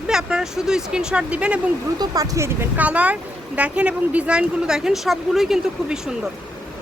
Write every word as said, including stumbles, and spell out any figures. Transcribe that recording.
আপনারা শুধু স্ক্রিনশট দিবেন এবং দ্রুত পাঠিয়ে দিবেন। কালার দেখেন এবং ডিজাইনগুলো দেখেন, সবগুলোই কিন্তু খুবই সুন্দর।